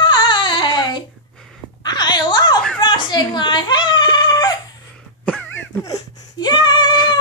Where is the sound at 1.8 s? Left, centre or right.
Left.